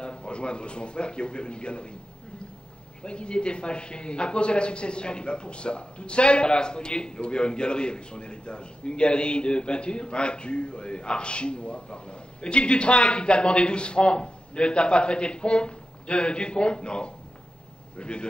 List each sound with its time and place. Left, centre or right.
0.0 s a man's voice: left
3.0 s speech: left